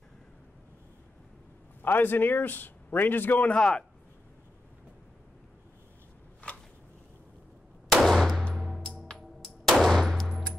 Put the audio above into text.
Eyes and ears, range is going hot.